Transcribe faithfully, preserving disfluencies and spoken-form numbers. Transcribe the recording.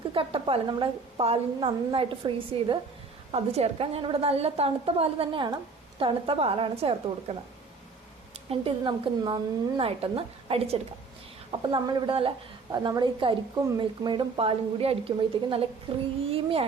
കട്ടപ്പാൽ, നമ്മുടെ പാലിന് നന്നായിട്ട് ഫ്രീസ് ചെയ്ത് അത് ചേർക്കാം. ഞാനിവിടെ നല്ല തണുത്ത പാല് തന്നെയാണ്, തണുത്ത പാലാണ് ചേർത്ത് കൊടുക്കുന്നത്. എന്നിട്ട് ഇത് നമുക്ക് നന്നായിട്ടൊന്ന് അടിച്ചെടുക്കാം. അപ്പം നമ്മളിവിടെ നല്ല നമ്മുടെ ഈ കരിക്കും മിൽക്ക് മെയ്ഡും പാലും കൂടി അടിക്കുമ്പോഴത്തേക്കും നല്ല ക്രീമി.